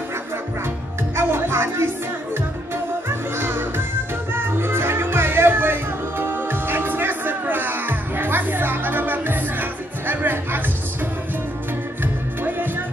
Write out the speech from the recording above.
Korakora ɛwɔ Paradise kuro. Nti anwom a yɛrebɔ yi, ɛntena ase koraa. Wasa ɛbɛba abusua ɛwerɛ ahyehye.